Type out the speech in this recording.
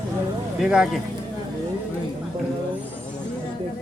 ಬೇಗ ಹಾಕಿ.